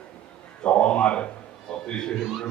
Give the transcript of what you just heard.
ചോളന്മാര് സപ്തവിശ്വേശ്വരം.